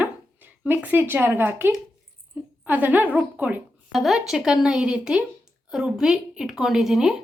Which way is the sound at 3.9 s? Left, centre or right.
Centre.